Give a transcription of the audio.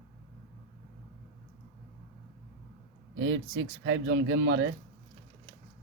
8 6 5 জন game মারে।